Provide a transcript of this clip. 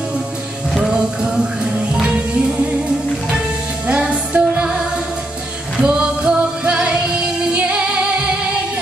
Pokochaj mnie na 100 lat, pokochaj mnie.